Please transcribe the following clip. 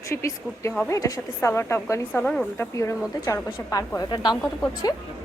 Three piece kurti হবে। এটার সাথে সালোয়ারটা আফগানি সালোয়ার, ওনাটা পিওরের মধ্যে, চারপাশে পার করে। এটার দাম কত পড়ছে?